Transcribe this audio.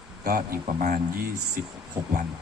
ก็อีกประมาณ 26 วัน